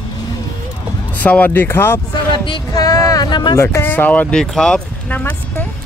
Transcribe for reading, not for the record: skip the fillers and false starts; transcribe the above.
Sawadee krap. สวัสดีค่ะ Look, Namaste. Sawadee krap. Namaste.